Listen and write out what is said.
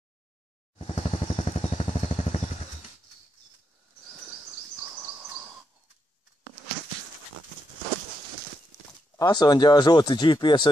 Azt mondja a Zsolti GPS,